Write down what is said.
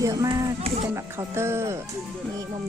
เยอะมากที่เป็นแบบเคาน์เตอร์นี่มุม